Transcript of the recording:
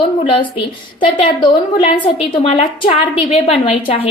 मुलं असतील तर त्या दोन मुलांसाठी तुम्हाला 4 दिवे बनवायचे आहेत.